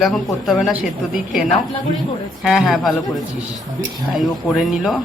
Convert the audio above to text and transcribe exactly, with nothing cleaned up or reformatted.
এখন করতে হবে না, সেদ্ধ দিয়ে খেয়ে নাও। হ্যাঁ হ্যাঁ, ভালো করেছিস। তাই ও করে নিল।